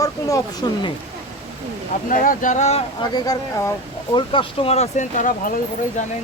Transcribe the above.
কোনো অপশন নেই। আপনারা যারা আগেকার ওল্ড কাস্টমার আছেন তারা ভালো করেই জানেন।